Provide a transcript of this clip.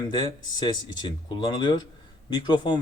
De ses için kullanılıyor. Mikrofon.